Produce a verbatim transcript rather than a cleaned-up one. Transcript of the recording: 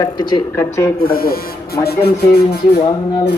Cut చే- cut చేయకూడదు. మద్యం సేవించి వాహనాలు.